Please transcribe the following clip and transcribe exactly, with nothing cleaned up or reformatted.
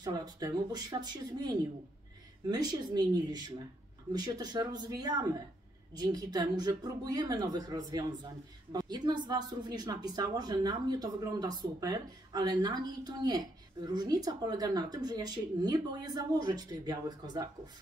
Lat temu, bo świat się zmienił. My się zmieniliśmy. My się też rozwijamy dzięki temu, że próbujemy nowych rozwiązań. Bo jedna z Was również napisała, że na mnie to wygląda super, ale na niej to nie. Różnica polega na tym, że ja się nie boję założyć tych białych kozaków.